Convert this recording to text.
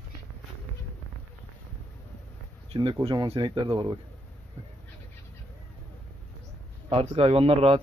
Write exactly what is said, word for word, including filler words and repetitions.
İçinde kocaman sinekler de var bak. Artık hayvanlar rahat.